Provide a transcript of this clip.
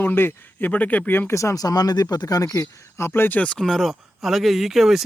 ఉండి ఇప్పటికే PM Kisan Samman Nidhi పథకానికి అప్లై చేసుకున్నారో, అలాగే ఈకేవైసీ.